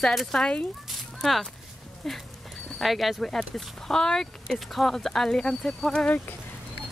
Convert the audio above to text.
Satisfying? Huh. Alright guys, we're at this park. It's called Aliante Park.